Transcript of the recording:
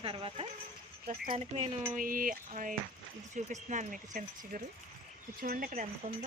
తర్వాత ప్రస్తుతానికి నేను ఇది చూపిస్తున్నాను మీకు చింత చిగురు. ఇది చూడండి ఇక్కడ ఎంత ఉందో.